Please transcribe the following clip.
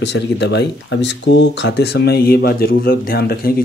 Pressure की दवाई। अब इसको खाते समय ये बात ज़रूर ध्यान रखें कि।